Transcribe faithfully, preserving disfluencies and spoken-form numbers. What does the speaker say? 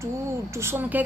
Tu, tu só não quer.